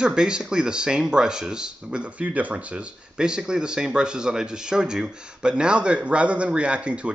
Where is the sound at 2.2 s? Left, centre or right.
Right.